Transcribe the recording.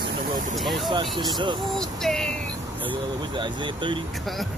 In the world, but the Most High set it up. What is it, Isaiah 30?